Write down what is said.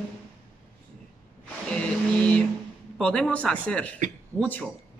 Y podemos hacer mucho.